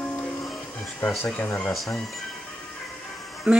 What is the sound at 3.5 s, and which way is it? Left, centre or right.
Speech, centre.